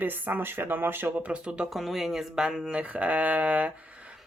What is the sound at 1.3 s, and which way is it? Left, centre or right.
Speech, centre.